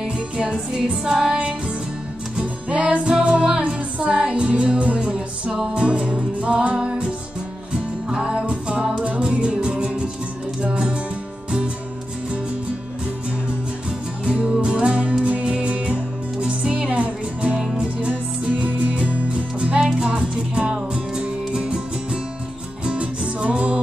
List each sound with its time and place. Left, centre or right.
0.0 s music: right
14.2 s music: right
19.8 s music: centre